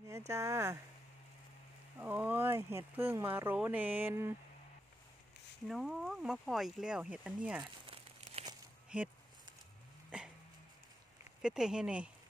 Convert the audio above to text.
เนี่ยจ้า โอ้ย เห็ดผึ้งมาโรเนน พี่น้อง มาพ้ออีกแล้ว เห็ดอันเนี้ย เห็ดเพชรเฮเน